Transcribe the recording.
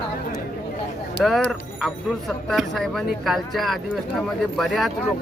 तर अब्दुल सत्तार साहेबांनी कालच्या अधिवेशनामध्ये बऱ्याच लोक.